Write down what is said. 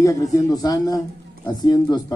Siga creciendo sana, haciendo.